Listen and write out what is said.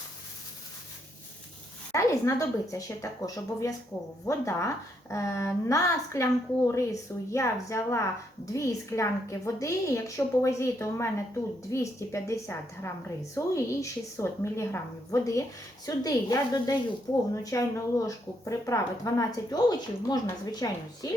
Далі знадобиться ще також обов'язково вода. На склянку рису я взяла 2 склянки води. Якщо по вазі, то в мене тут 250 грам рису і 600 мг води. Сюди я додаю повну чайну ложку приправи 12 овочів, можна, звичайно, сіль.